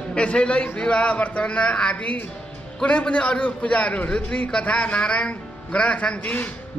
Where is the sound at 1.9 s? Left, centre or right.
Left.